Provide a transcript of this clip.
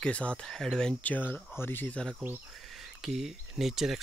के साथ एडवेंचर और इसी तरह को कि नेचर।